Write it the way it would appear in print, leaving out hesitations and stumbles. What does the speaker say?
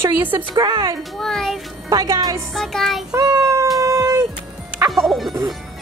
Sure you subscribe. Bye. Bye, guys. Bye, guys. Bye. Ow.